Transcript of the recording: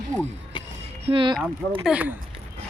হুম।